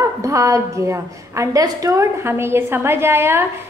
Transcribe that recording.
भाग गया। अंडरस्टूड, हमें ये समझ आया।